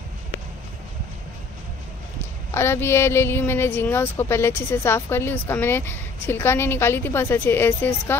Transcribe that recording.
और अब ये ले ली मैंने झींगा, उसको पहले अच्छे से साफ़ कर ली, उसका मैंने छिलका नहीं निकाली थी, बस अच्छे ऐसे उसका।